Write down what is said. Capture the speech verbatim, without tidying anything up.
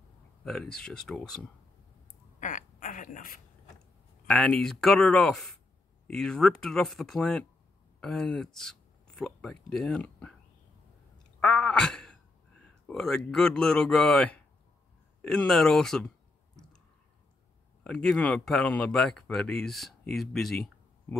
That is just awesome. Alright, I've had enough. And he's got it off. He's ripped it off the plant and it's flopped back down. Ah! What a good little guy. Isn't that awesome? I'd give him a pat on the back, but he's he's busy.